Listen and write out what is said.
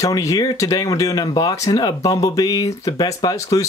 Tony here. Today I'm going to do an unboxing of Bumblebee, the Best Buy exclusive.